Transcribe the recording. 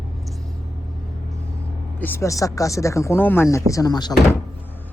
Spare চাক্কা আছে দেখেন, কোনো মান না পিছনে মাশাআল্লাহ।